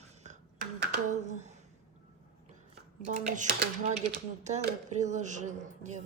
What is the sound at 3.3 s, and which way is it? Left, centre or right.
Speech, right.